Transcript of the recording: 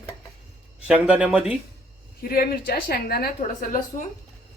शेंगदाण्यामध्ये हिरव्या मिरच्या, शेंगदाण्या, थोडंसं लसूण.